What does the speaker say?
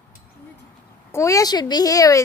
Kuya should be here.